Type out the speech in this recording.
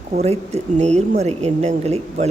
குறைத்து நேர்மறை எண்ணங்களை.